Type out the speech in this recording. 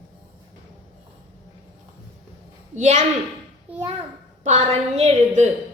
M. പറഞ്ഞെഴുത്.